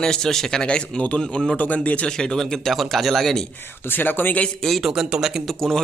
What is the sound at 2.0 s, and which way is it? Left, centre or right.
A man's voice, centre.